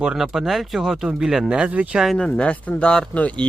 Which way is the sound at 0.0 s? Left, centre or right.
Centre.